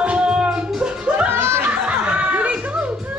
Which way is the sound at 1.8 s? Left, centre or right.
Right.